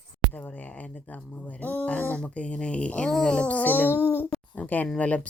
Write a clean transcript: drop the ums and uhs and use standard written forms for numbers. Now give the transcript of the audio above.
എന്താ പറയുക, അതിന്റെ ഗമ്മ് വരും. അത് നമുക്കിങ്ങനെ ഈ എൻവലപ്സിലും നമുക്ക്.